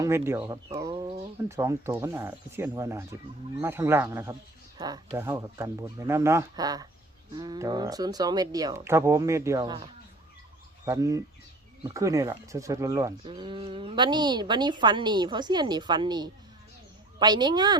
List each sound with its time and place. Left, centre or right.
0.0 s speech: centre
0.7 s a sound: centre
1.5 s speech: centre